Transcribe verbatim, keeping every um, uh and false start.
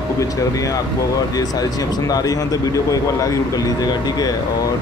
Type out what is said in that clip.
आपको भी अच्छी लग रही है, आपको अगर ये सारी चीज़ें पसंद आ रही हैं तो वीडियो को एक बार लाइक जरूर कर लीजिएगा, ठीक है। और।